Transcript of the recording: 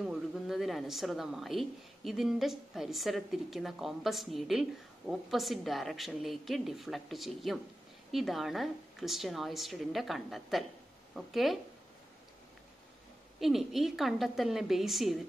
ഒഴുകുന്നതിനനുസൃതമായി ഇതിന്റെ പരിസരത്തിരിക്കുന്ന compass needle opposite ഡയറക്ഷനിലേക്ക് deflect ചെയ്യും. ഇതാണ് ക്രിസ്ത്യൻ ഓയിസ്റ്റഡിന്റെ കണ്ടെത്തൽ. ഓക്കെ, ഇനി ഈ കണ്ടെത്തലിനെ ബേസ് ചെയ്തിട്ട്.